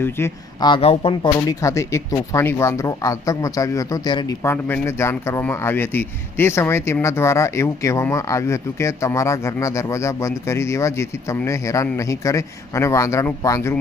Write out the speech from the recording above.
છે. આ અગાઉ પણ પરોડી ખાતે એક તોફાની વાંદરો આતંક મચાવ્યો હતો, ત્યારે ડિપાર્ટમેન્ટને જાણ કરવામાં આવી હતી. તે સમયે તેમના દ્વારા એવું કહેવામાં આવ્યું હતું કે તમારા ઘરના દરવાજા બંધ કરી દેવા, જેથી તમને હેરાન નહીં કરે અને વાંદરાનું પાંજરું.